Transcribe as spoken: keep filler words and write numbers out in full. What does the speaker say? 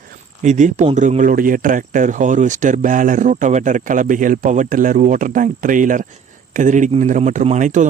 இதே போன்று உங்களுடைய tractor, harvester, baler, rotavator, கலப்பைகள், power tiller, water tank, trailer, கதிரடிக்கும் இயந்திரம் மற்றும் அனைத்து.